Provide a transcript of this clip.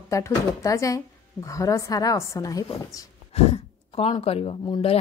ତାଠୁ ଜୋତା ଯାଏଁ ଘର ସାରା ଅସନା ହେଇ ପଡ଼ିଛି। କ'ଣ କରିବ, ମୁଣ୍ଡରେ।